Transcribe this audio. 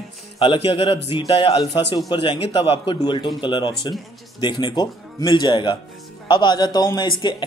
हालांकि अगर आप जीटा या अल्फा से ऊपर जाएंगे तब आपको dual tone colour option देखने को मिल जाएगा। अब आ जाता हूं मैं इसके।